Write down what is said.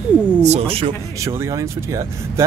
Ooh, so okay. Show the audience what you have.